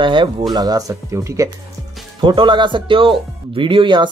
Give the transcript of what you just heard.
है वो लगा सकते हो, ठीक है। फोटो लगा सकते हो, वीडियो यहाँ।